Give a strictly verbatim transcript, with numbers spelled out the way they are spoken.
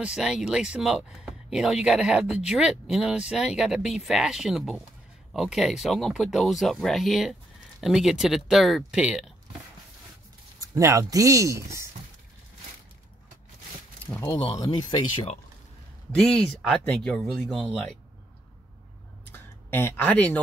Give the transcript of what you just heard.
I'm saying? You lace them up. You know, you gotta have the drip. You know what I'm saying? You gotta be fashionable. Okay, so I'm gonna put those up right here. Let me get to the third pair. Now, these. Now, hold on. Let me face y'all. These, I think you're really gonna like. And I didn't know.